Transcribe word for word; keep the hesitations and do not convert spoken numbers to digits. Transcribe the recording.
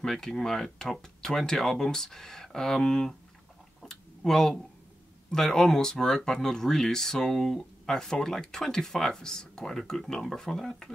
Making my top twenty albums. Um, well, that almost worked, but not really, so I thought like twenty-five is quite a good number for that.